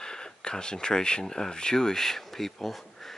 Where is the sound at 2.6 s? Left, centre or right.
Centre.